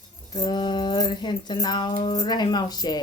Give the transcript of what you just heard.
तर ह्यांचं नाव राही मावशी आहे.